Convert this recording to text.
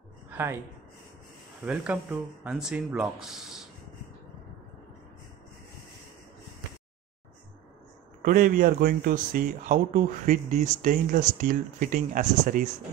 Hi, welcome to Unseen Vlogs. Today we are going to see how to fit the stainless steel fitting accessories.